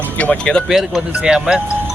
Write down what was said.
முக்கியமாச்சு. ஏதோ பேருக்கு வந்து செய்யாமல்.